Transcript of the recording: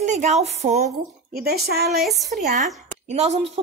Ligar o fogo e deixar ela esfriar. E nós vamos pro